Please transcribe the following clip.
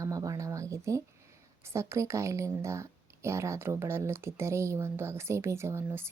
ರಾಮಬಾಣವಾಗಿದೆ. ಸಕ್ಕರೆ ಕಾಯಿಲೆಯಿಂದ ಯಾರಾದರೂ ಬಳಲುತ್ತಿದ್ದರೆ ಈ ಒಂದು ಅಗಸೆ ಬೀಜವನ್ನು.